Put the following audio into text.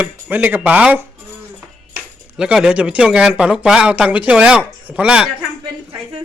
ไม่ในกระเป๋า แล้วก็เดี๋ยวจะไปเที่ยวงานป่าลกฟ้าเอาตังค์ไปเที่ยวแล้วพอล่า จะทำเป็นใส่เส้น